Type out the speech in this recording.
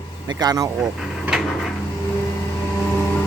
ในการเอาออก